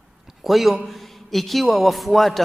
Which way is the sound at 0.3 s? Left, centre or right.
Centre.